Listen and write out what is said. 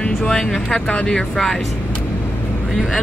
Enjoying the heck out of your fries. When you